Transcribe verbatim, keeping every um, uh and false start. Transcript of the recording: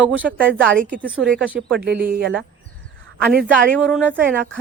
बघू शकताय जाळी किती सुरेख अशी पडलेली आहे याला आणि जाळीवरूनच आहे ना.